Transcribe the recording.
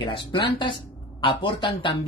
Las plantas aportan también.